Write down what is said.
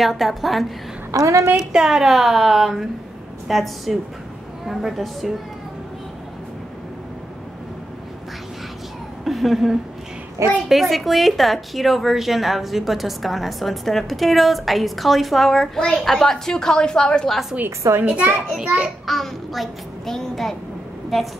Out that plan. I'm gonna make that soup. Remember the soup? It's basically the keto version of Zuppa Toscana. So instead of potatoes, I use cauliflower. Wait, I bought 2 cauliflowers last week, so I need to make it. Is that like thing that's